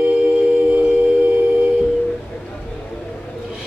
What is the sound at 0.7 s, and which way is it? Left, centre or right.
Humming, right.